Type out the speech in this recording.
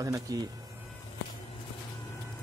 Naki.